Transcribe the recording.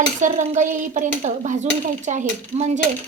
लालसर रंग येईपर्यंत भाजून घ्यायचे आहेत. म्हणजे.